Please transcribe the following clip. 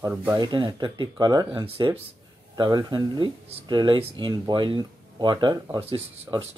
Or bright and attractive color and shapes, travel friendly, sterilize in boiling water or.